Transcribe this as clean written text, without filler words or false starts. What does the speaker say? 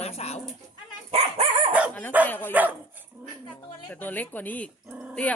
สาว อันนั้นแก่กว่าอีก แต่ตัวเล็กกว่านี้อีกเตี้ย